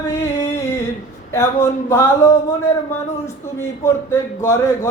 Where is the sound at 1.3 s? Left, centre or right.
Centre.